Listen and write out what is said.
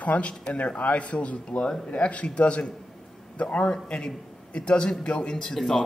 Punched and their eye fills with blood, it actually doesn't, there aren't any, it doesn't go into the... It's all